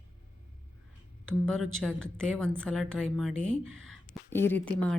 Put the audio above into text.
ತುಂಬ ರುಚಿಯಾಗಿರುತ್ತೆ, ಒಂದು ಸಲ ಟ್ರೈ ಮಾಡಿ. ಈ ರೀತಿ ಮಾಡಿ.